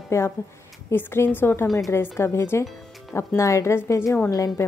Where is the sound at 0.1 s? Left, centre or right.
Left.